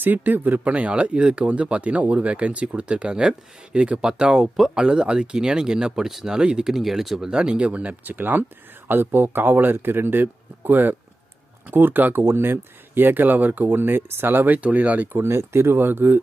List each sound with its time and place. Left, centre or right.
0.0 s speech: right
0.6 s speech: right; by 4.8 s centre
4.8 s speech: centre; by 12.2 s right
12.2 s speech: right
15.2 s speech: right